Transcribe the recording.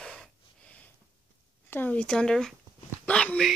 That'll be thunder. Let me.